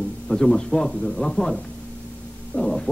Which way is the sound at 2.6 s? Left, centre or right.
Centre.